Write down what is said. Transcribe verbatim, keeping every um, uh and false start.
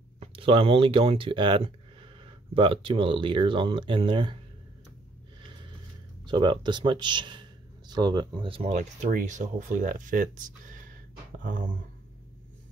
So I'm only going to add about two milliliters on in there. So about this much. It's a little bit, it's more like three, so hopefully that fits. Um,